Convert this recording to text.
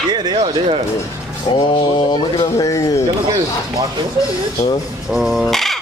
Yeah, they are. They are. Oh, look at them hanging. Yeah, look at this. Huh?